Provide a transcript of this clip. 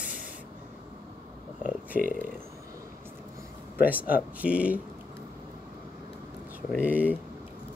Okay. Press up key. Sorry.